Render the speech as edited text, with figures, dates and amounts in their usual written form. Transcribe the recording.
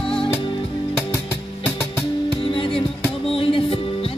今でも思い出す。